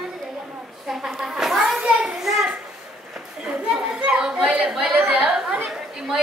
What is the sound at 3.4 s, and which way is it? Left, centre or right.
Children playing, centre.